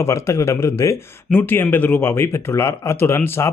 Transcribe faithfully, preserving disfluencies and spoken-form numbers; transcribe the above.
வர்த்தகரிடமிருந்து நூற்றி ஐம்பது ரூபாவை பெற்றுள்ளார். அத்துடன்.